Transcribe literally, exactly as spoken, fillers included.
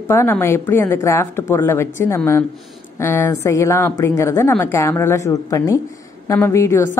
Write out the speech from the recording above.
இப்போ நம்ம எப்படி அந்த கிராஃப்ட் பொருளை வச்சு நம்ம செய்யலாம் அப்படிங்கிறத நம்ம கேமராவில் ஷூட் பண்ணி நம்ம வீடியோஸ்.